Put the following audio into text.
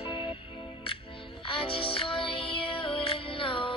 I just wanted you to know.